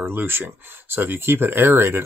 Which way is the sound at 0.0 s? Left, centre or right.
Right.